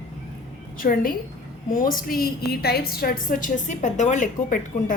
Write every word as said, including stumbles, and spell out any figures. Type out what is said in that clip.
చూడండి, మోస్ట్లీ ఈ type studs వచ్చేసి పెద్దవాళ్ళు ఎక్కువ పెట్టుకుంటారు.